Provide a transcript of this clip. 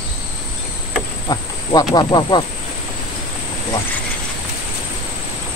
Ah, keluar, keluar, keluar, keluar. Keluar.